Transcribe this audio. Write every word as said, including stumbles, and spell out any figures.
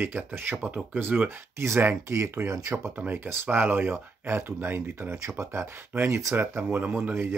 kettes csapatok közül tizenkét olyan csapat, amelyik ezt vállalja, el tudná indítani a csapatát. Na, ennyit szerettem volna mondani, hogy